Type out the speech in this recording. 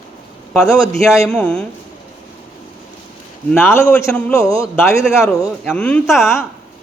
10వ అధ్యాయము 4వ వచనంలో దావీదు గారు ఎంత